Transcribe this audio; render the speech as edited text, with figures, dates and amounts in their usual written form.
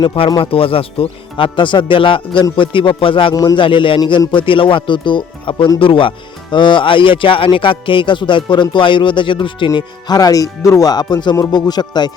फार महत्त्वाचा असतो. आत्ता सध्याला गणपती बाप्पाचं आगमन झालेलं आहे आणि गणपतीला वाहतो तो आपण दुर्वा. याच्या अनेक आख्यायिका सुद्धा आहेत, परंतु आयुर्वेदाच्या दृष्टीने हराळी दुर्वा आपण समोर बघू शकताय.